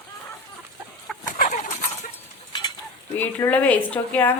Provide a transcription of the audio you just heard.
വീട്ടിലുള്ള വേസ്റ്റൊക്കെയാണ്.